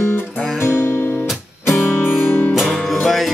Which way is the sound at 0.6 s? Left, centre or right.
Left.